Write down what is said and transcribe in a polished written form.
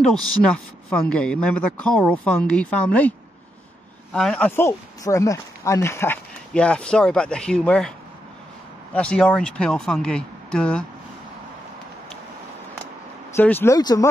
Snuff fungi, remember the coral fungi family? And I thought for a minute, and yeah, sorry about the humour. That's the orange peel fungi, duh. So there's loads of